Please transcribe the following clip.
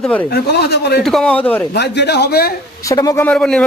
হতে পারে। কমা হতে পারে। একটু কমা হতে পারে। ভাই, যেটা হবে সেটা মোকামের উপর নির্ভর।